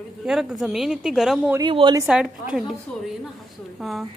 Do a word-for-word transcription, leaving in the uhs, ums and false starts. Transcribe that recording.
यार ज़मीन इतनी गर्म हो रही है, वो वाली साइड ठंडी हो रही है ना। हाँ।